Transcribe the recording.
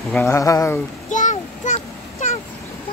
Wow.